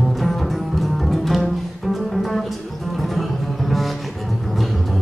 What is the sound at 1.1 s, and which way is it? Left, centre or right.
Music, centre.